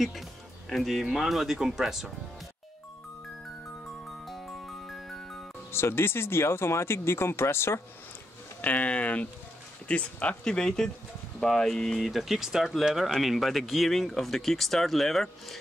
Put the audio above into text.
And the manual decompressor. So this is the automatic decompressor, and it is activated by the kickstart lever, I mean by the gearing of the kickstart lever.